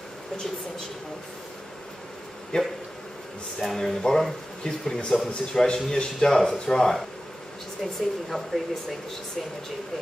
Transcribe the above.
Which it seems she has. Yep. It's down there in the bottom. Keeps putting herself in the situation. Yes, she does. That's right. She's been seeking help previously because she's seen her GP.